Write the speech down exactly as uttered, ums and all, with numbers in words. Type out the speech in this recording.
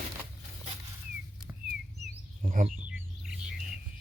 นะครับ